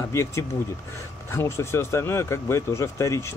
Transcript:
объекте будет. Потому что все остальное, как бы, это уже вторично.